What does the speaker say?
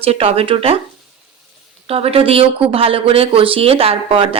Tomato দিয়েও খুব ভালো করে কষিয়ে তারপর।